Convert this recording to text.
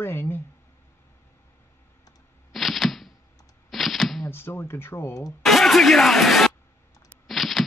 Ring. And still in control. Had to get out.